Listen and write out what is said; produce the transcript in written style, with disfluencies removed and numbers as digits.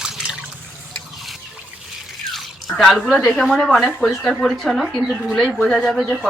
ডালগুলো দেখে মনে হবে অনেক পরিষ্কার পরিচ্ছন্ন, কিন্তু ধুলেই বোঝা যাবে যে।